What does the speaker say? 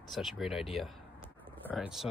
Such a great idea. All right, so